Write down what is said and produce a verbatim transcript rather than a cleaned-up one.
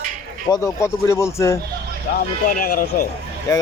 কত কত করে বলছে? দাম কয় এগারোশো।